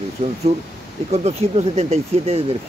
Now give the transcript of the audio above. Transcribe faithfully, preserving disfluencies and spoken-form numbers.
Dirección sur y con doscientos setenta y siete de energía.